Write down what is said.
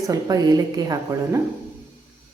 ಸ್ವಲ್ಪ ಏಲಕ್ಕಿ ಹಾಕೊಳ್ಳೋಣ.